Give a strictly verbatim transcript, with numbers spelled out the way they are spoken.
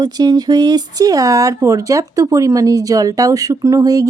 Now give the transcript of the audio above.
Change হয়ে এসছে আর পর্যাপ্ত পরিমাণে জলটাও শুকনো হয়ে।